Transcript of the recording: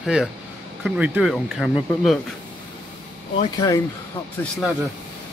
Here, couldn't really do it on camera, but look, I came up this ladder.